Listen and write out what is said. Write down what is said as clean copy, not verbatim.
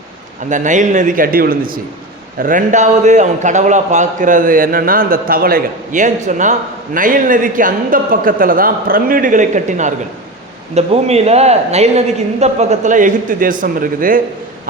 அந்த நைல் நதிக்கு அடி விழுந்துச்சு. ரெண்டாவது அவன் கடவுளாக பார்க்கறது என்னன்னா அந்த தவளைகள். ஏன்னு சொன்னால் நைல் நதிக்கு அந்த பக்கத்தில் தான் பிரமிடுகளை கட்டினார்கள். இந்த பூமியில் நைல் நதிக்கு இந்த பக்கத்தில் எகிப்து தேசம் இருக்குது.